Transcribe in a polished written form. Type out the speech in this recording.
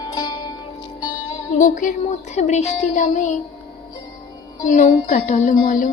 বুকের মধ্যে বৃষ্টি নামে, নৌকা টলমল।